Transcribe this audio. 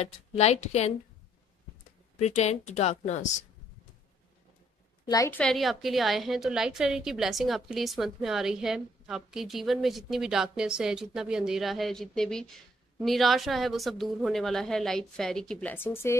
Light can pretend darkness. Light fairy आपके लिए आए हैं, तो लाइट फेरी की ब्लेसिंग आपके लिए इस मंथ में आ रही है। आपके जीवन में जितनी भी डार्कनेस है, जितना भी अंधेरा है, जितने भी निराशा है, वो सब दूर होने वाला है लाइट फेरी की ब्लेसिंग से।